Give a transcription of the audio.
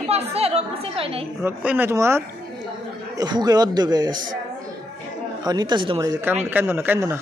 রক্ত পাই নাই তোমার, হুকে অর্ধেক হয়ে গেছে। আর নিতাছি তোমার, এই যে কান্দো না, কান্দো না।